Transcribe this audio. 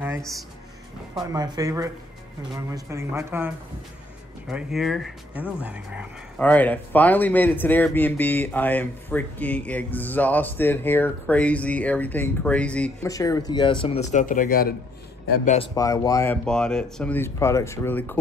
Nice. Probably my favorite. Where I'm spending my time. It's right here in the living room. All right, I finally made it to the Airbnb. I am freaking exhausted, hair crazy, everything crazy. I'm gonna share with you guys some of the stuff that I got at Best Buy, why I bought it. Some of these products are really cool.